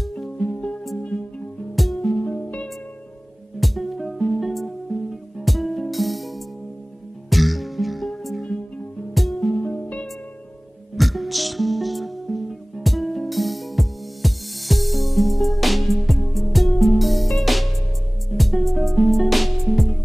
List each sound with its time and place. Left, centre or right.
1.8 s music: centre
2.1 s music: centre
3.5 s music: centre
9.6 s music: centre
11.0 s music: centre